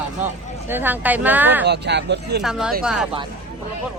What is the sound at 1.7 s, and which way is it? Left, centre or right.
Speech, right.